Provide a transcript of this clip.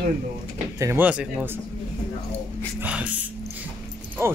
Deine Mutter ist ehrenlos. Spaß. Oh.